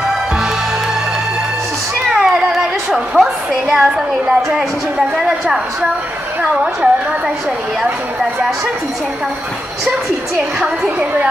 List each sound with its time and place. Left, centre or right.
2.2 s a woman's voice: centre